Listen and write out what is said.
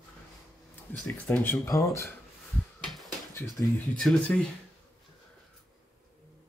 It's the extension part, which is the utility.